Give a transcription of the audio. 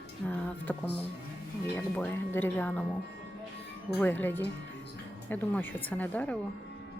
В такому якби дерев'яному вигляді. Я думаю, що це не дерево.